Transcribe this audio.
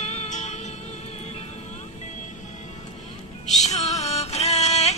शुभ्र.